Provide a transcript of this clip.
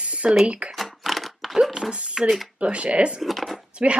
Sleek blushes. So we